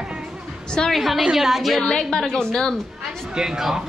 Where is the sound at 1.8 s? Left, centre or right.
Centre.